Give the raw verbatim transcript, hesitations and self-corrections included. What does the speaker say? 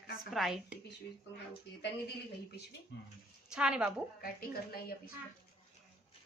Sprite. ही पिशवी पण काय उपयोग? त्यांनी दिली का ही पिशवी? छान आहे बाबू. काय टिकत नाही या पिशवी.